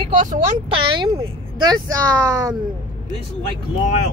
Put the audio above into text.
Because one time there's This is Lake Lyell.